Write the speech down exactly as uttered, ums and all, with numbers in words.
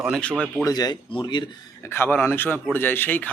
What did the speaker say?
অনেক সময় পড়ে যায়, মুরগির খাবার অনেক সময় পড়ে যায়, সেই।